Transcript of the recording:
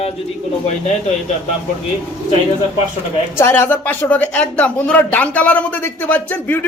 যদি কোনো ভাই নেয় তো এটার দাম পড়বে 4500 টাকা। 4500 টাকা একদম। বন্ধুরা, ডান কালারের মধ্যে দেখতে পাচ্ছেন বিউটি।